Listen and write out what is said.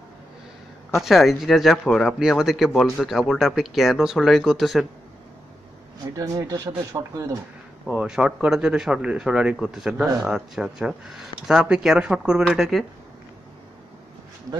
আচ্ছা ইঞ্জিনিয়ার জাফর, আপনি আমাদেরকে বলেন তো কেবলটা আপনি কেন সোল্ডারিং করতেছেন? এটা আমি এটার সাথে শর্ট করে দেবো। ও, শর্ট করার জন্য সোল্ডারিং করতেছেন না? হ্যাঁ। আচ্ছা আচ্ছা। আচ্ছা, আপনি কেন শর্ট করবেন এটাকে? এটা।